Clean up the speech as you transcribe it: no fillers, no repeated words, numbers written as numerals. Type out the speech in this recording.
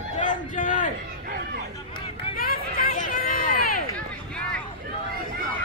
Get him, Jay!